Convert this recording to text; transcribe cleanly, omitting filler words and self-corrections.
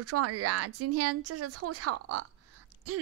撞日啊，今天这是凑巧了。